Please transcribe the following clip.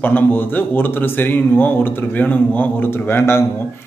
பண்ணும்போது ஒருத்தர் சரிங்குவோம், ஒருத்தர் வேணுங்குவோம், ஒருத்தர் வேண்டாங்குவோம்.